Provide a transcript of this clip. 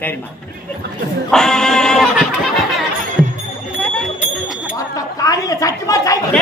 சரிம்மா. காலையில சத்தியமா.